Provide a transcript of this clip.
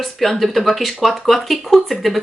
Rozpiąć, gdyby to był jakiś gładki kucyk, gdyby